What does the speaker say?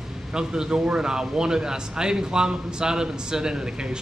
Come through the door, and I even climb up inside of it and sit in it occasionally.